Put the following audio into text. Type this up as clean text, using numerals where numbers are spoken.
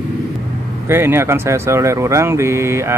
Oke, ini akan saya solder ulang di